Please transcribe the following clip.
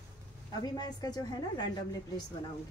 अभी मैं इसका जो है ना रैंडमली प्लेट्स बनाऊंगी।